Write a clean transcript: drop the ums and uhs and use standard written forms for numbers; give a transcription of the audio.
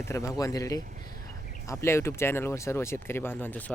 मित्र भगवान धिरडे आपल्या यूट्यूब चॅनलवर सर्व शेतकरी बांधवांचं स्वागत.